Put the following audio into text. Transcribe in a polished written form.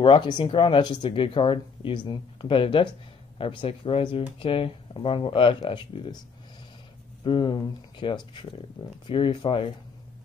Rocket Synchron, that's just a good card used in competitive decks. Hyper Psychic Riser, okay. I should do this. Boom. Chaos Betrayer, boom. Fury Fire.